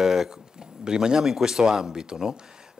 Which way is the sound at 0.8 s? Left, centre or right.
Centre.